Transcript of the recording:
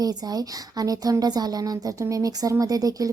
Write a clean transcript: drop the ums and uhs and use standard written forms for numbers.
घ्यायचं आहे आणि थंड झाल्यानंतर तुम्ही मिक्सरमध्ये देखील.